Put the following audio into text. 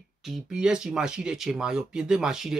ဒီ PSG မှာရှိတဲ့အချိန်မှာရောပြင်သစ်မှာရှိတဲ့